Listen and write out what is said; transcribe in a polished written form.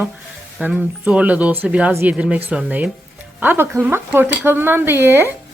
Ben zorla da olsa biraz yedirmek zorundayım. Al bakalım, bak portakalından da ye.